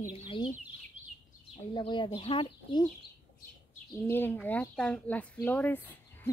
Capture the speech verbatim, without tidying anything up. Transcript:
Miren, ahí, ahí la voy a dejar y, y miren, allá están las flores.